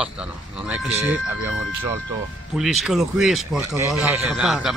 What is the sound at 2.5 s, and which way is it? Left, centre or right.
Speech, centre.